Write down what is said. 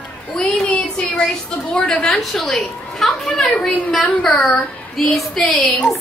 We need to erase the board eventually. How can I remember these things?